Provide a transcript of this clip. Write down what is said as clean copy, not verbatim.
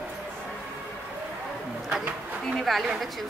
అది దీని వాల్యూ ఏంటో.